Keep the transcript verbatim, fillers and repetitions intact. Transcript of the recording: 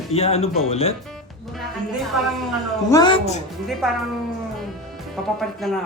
Iya, ano ba ulit? Hindi, parang ano. What? Hindi, parang papapalit na lang.